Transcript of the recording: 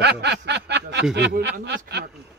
Das ist doch wohl ein anderes Knacken.